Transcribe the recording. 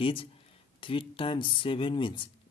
Is 3 times 7 means.